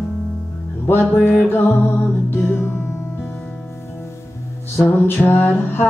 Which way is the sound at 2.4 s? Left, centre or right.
Left.